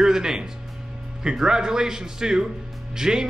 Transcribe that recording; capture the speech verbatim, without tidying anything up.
Here are the names. Congratulations to Jamie.